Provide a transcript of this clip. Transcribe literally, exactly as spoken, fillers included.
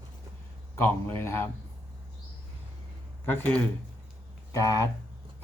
กล่องเลยนะครับ ก็คือการ์ด